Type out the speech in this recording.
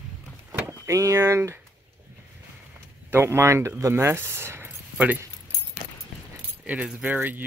And don't mind the mess, but it is very